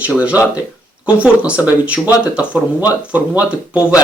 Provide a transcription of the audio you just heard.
Чи лежати, комфортно себе відчувати та формувати поверхню.